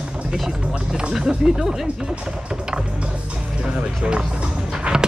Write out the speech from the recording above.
I guess she's watched it enough, you know what I mean? You don't have a choice.